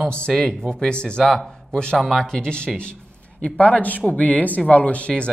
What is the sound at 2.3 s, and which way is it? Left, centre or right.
Speech, left.